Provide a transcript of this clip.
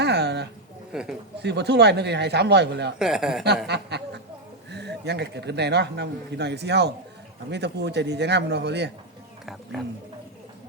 นะ ซื้อปลาทู100นึงก็ให้300พุ่นแล้ว ยังก็เกิดขึ้นได้เนาะนำพี่น้อง FC เฮามีแตะผู้ใจดีใจงามเนาะพอลี่ ครับครับ อืม